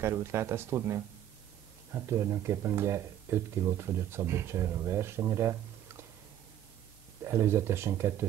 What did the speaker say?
Került, lehet ezt tudni? Hát tulajdonképpen ugye 5 kilót fogyott Szabolcs erre a versenyre. Előzetesen